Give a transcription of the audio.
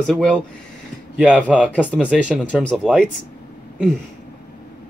It will. You have customization in terms of lights.